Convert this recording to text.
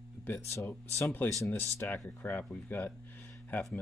bit. So someplace in this stack of crap, we've got half